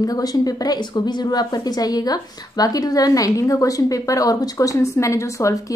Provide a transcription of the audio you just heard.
का question paper है, इसको भी जरूर आप करके जाइएगा। बाकी 2019 का क्वेश्चन पेपर और कुछ क्वेश्चंस मैंने जो सॉल्व किए।